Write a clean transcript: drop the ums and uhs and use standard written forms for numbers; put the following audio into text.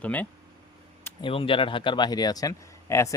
মাধ্যমে। এবং যারা ঢাকার বাইরে আছেন,